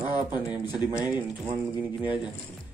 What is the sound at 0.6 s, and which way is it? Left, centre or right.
Speech, centre.